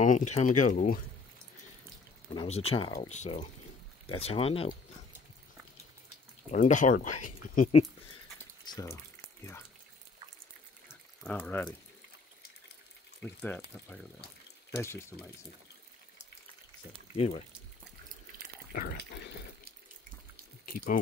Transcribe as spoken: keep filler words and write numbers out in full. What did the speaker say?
Long time ago when I was a child. So that's how I know. Learned the hard way. So, yeah. Alrighty. Look at that up there, though. That's just amazing. So, anyway. All right. Keep on.